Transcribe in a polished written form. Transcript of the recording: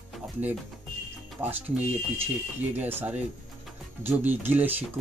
अपने पास्ट में ये पीछे किए गए सारे जो भी गिले।